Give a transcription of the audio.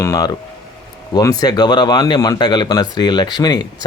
అన్నారు. వంశ గౌరవాన్ని మంటగలిపిన శ్రీ లక్ష్మిని.